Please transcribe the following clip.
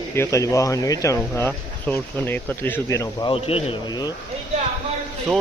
એક જ વાહન વેચાણું. હા, 1631 રૂપિયાનો ભાવ થયો છે. તમે જો.